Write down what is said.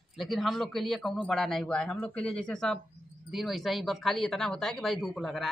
लेकिन हम लोग के लिए कौनो बड़ा नहीं हुआ है। हम लोग के लिए जैसे सब दिन वैसा ही, बस खाली इतना होता है कि भाई धूप लग रहा है।